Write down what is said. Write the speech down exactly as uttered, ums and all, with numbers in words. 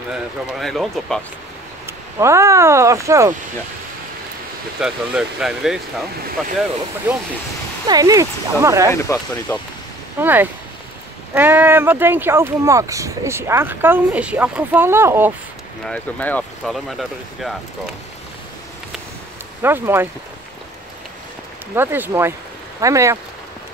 Uh, zomaar een hele hond oppast. Wow, ach zo. Ja. Je hebt thuis wel een leuke kleine weegschaal, daar pas jij wel op, maar die hond niet. Nee, niet. Jammer hè? De kleine past er niet op. Oh, nee. Uh, wat denk je over Max? Is hij aangekomen? Is hij afgevallen? Of? Nou, hij is door mij afgevallen, maar daardoor is hij weer aangekomen. Dat is mooi. Dat is mooi. Hoi meneer.